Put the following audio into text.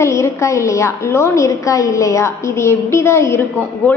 இருக்கா இல்லையா, லோன் இருக்கா இல்லையா, இது எப்படி தான் இருக்கும், கோல்டு.